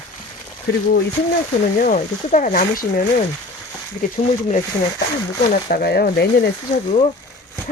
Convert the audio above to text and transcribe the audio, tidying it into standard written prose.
그리고 이 생명초는요, 이렇게 쓰다가 남으시면은 이렇게 주물주물해서 그냥 딱 묶어놨다가요, 내년에 쓰셔도.